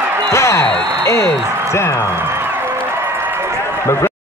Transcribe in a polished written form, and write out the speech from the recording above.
Flag is down.